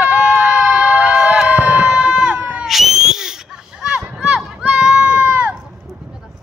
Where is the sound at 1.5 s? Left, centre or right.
Right.